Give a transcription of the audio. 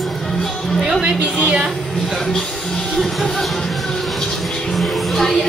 You very busy ah.